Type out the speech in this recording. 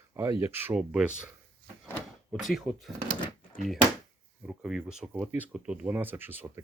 А якщо без оцих от і рукавів високого тиску, то 12 600.